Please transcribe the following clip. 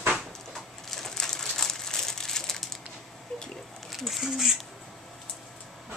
Thank you. Yes, ma'am.